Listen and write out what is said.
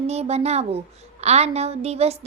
બનાવો. આ 9 દિવસ.